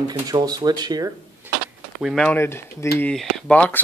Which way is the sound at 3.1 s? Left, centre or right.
Centre.